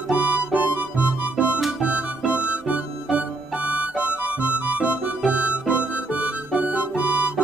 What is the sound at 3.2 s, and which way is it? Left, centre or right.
Music, right.